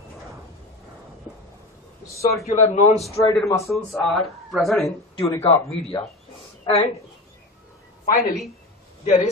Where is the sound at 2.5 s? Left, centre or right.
Left.